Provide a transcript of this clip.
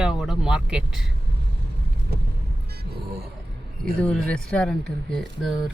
Market. இது ஒரு restaurant இருக்குது. இது ஒரு.